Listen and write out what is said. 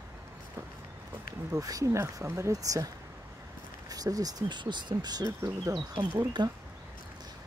Potem był w Chinach, w Ameryce. W 1946 przybył do Hamburga.